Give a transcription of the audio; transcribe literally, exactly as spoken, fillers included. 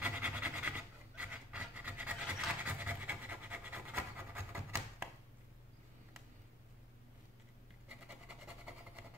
(no speech)